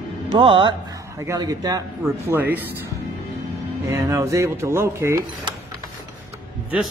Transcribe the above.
But I got to get that replaced, and I was able to locate this.